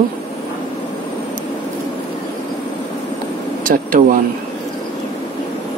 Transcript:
4টা 1।